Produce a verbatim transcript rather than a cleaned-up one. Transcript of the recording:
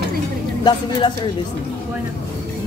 Da, sige la service.